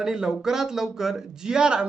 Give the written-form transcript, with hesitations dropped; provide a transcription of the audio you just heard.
आणि लवकरात लवकर GR.